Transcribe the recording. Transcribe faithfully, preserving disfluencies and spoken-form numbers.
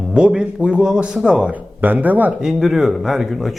Mobil uygulaması da var. Bende var. İndiriyorum. Her gün açıyorum.